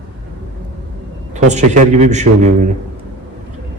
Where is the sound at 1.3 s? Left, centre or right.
Right.